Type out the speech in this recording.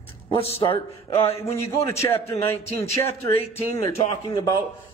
Let's start. When you go to chapter 19, chapter 18, they're talking about